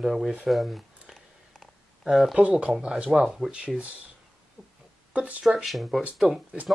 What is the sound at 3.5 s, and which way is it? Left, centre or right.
Speech, centre.